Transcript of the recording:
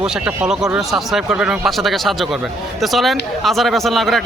অবশ্যই একটা ফলো করবেন, সাবস্ক্রাইব করবেন এবং পাশে থেকে সাহায্য করবেন। তো চলেন আজারে বেসাল না করে।